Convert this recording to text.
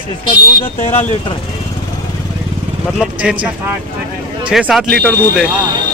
इसका दूध है 13 लीटर। मतलब 6-7 लीटर दूध है।